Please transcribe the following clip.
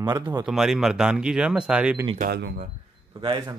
मर्द हो, तुम्हारी मर्दानगी जो है मैं सारी भी निकाल दूंगा। तो गाइस हम।